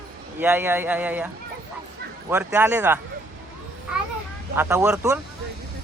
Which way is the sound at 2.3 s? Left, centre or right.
Centre.